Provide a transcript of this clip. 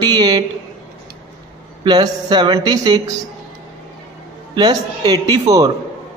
8 plus 76 plus 84।